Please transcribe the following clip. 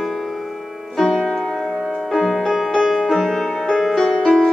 (no speech)